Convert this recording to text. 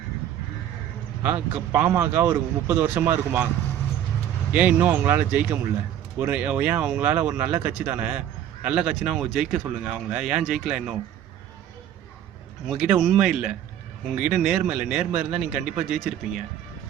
பாமக ஒரு 30 வருஷமாக இருக்குமா? ஏன் இன்னும் அவங்களால ஜெயிக்க முடியல? ஏன் அவங்களால ஒரு நல்ல கட்சி தானே, நல்ல கட்சினா அவங்க ஜெயிக்க சொல்லுங்கள் அவங்கள. ஏன் ஜெயிக்கல இன்னும்? உங்ககிட்ட உண்மை இல்லை, உங்ககிட்ட நேர்மை இல்லை. நேர்மை இருந்தால் நீங்கள் கண்டிப்பாக ஜெயிச்சிருப்பீங்க.